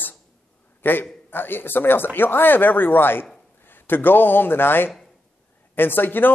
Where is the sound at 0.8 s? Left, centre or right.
Left.